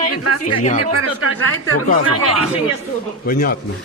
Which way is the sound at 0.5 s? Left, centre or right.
Left.